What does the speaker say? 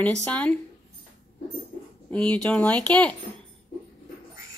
Harness on? And you don't like it?